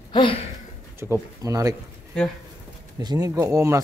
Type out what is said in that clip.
Cukup menarik. Ya. Di sini gua merasa.